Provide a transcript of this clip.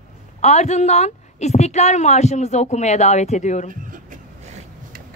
Ardından İstiklal Marşımızı okumaya davet ediyorum.